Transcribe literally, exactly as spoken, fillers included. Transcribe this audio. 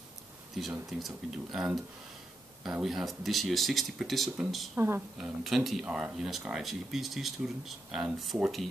These are the things that we do. And uh, we have this year sixty participants, Mm-hmm. um, twenty are UNESCO I H E P H D students, and forty